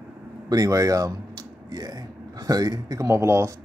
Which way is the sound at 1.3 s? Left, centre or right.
Right.